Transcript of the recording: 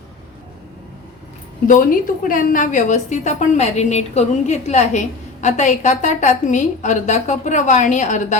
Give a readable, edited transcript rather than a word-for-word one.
दोन्ही तुकड्यांना व्यवस्थित आपण मॅरिनेट करून घेतलं आहे. आता एका ताटात मी अर्धा कप रवा आणि अर्धा